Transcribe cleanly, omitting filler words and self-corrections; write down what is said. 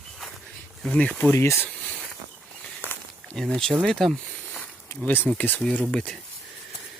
В них поріз. І почали там висновки свої робити.